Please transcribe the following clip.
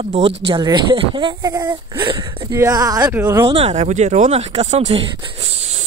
बहुत जल रहे हैं यार, रोना आ रहा है मुझे, रोना कसम से।